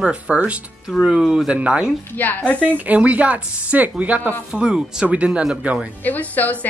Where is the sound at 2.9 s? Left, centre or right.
Centre.